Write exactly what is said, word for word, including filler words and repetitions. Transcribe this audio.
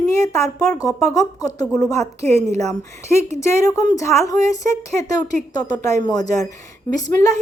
নিয়ে তারপর গপাগপ কতগুলো ভাত খেয়ে নিলাম। ঠিক যেরকম ঝাল হয়েছে, খেতেও ঠিক ততটাই মজার। বিসমিল্লাহ।